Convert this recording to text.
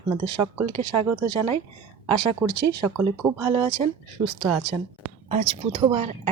আপনাদের সকলকে স্বাগত জানাই। আশা করছি সকলে খুব ভালো আছেন, সুস্থ আছেন। আজ বুধবার।